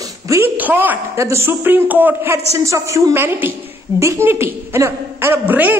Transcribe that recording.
We thought that the Supreme Court had sense of humanity, dignity, and a brain.